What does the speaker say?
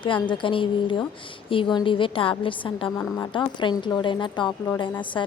అందుకని ఈ వీడియో. ఇగోండి, ఇవే టాబ్లెట్స్ అంటాం అనమాట. ఫ్రంట్ లోడ్ అయినా టాప్ లోడ్ అయినా సరే.